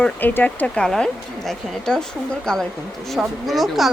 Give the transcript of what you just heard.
এটা একটা কালার দেখেন, এটাও সুন্দর কালার কিন্তু সবগুলো।